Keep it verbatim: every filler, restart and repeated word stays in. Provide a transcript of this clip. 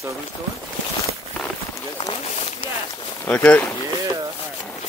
So who's going? You guys going? Yeah. Okay. Yeah.